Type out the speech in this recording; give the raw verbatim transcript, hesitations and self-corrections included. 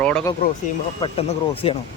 റോഡൊക്കെ ക്രോസ് ചെയ്യുമ്പോൾ പെട്ടെന്ന് ക്രോസ് ചെയ്യണം.